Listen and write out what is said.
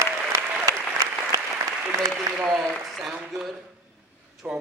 For making it all sound good. To our